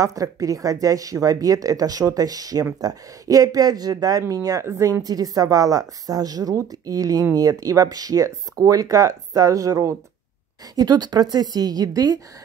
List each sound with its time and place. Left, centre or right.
0.0 s a woman's voice: right
5.0 s speech: right
10.8 s speech: right